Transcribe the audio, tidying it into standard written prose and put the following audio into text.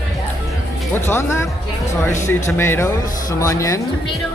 What's on that? So I see tomatoes, some onion.